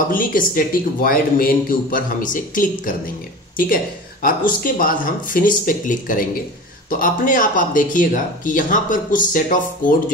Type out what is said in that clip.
Public static void main के ऊपर हम इसे क्लिक कर देंगे, ठीक है। और उसके बाद हम फिनिश पे क्लिक करेंगे तो अपने आप आप देखिएगा कि यहाँ पर कुछ set of code जो